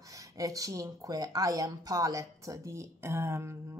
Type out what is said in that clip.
5 I Am Palette di